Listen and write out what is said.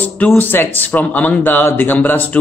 Two sects from among the Digambaras to